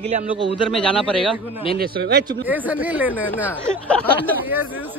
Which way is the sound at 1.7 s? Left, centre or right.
Right.